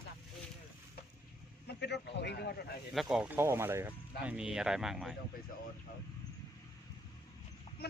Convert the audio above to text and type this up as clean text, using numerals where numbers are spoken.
มันเป็นรถเขาเองหรือว่ารถอะไร แล้วก็ออกท่อมาเลยครับ ไม่มีอะไรมากมาย ต้องไปสะออนเขา มัน